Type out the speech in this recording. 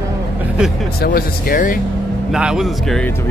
So was it scary? Nah, it wasn't scary, to be